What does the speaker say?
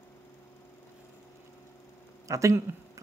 I think.